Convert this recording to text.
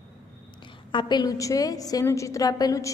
આપેલું છે. શેનું ચિત્ર આપેલું છે?